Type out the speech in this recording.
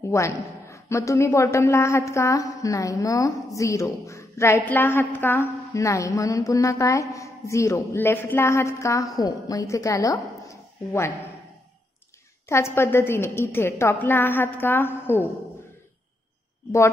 1. मग तुम्ही बॉटमला आहात का? नाही, मग 0. राईटला आहात का? नाही, म्हणून पुन्हा काय? 0. लेफ्टला आहात का? हो, मग इथे काय आलं? 1. त्याच पद्धतीने इथे टॉपला आहात का? हो.